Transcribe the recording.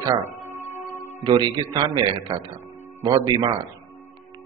था जो रेगिस्तान में रहता था, बहुत बीमार।